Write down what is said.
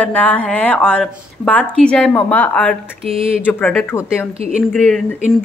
करना है। और बात की जाए ममाअर्थ की जो प्रोडक्ट होते हैं उनकी